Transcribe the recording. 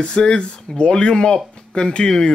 It says volume up, continue.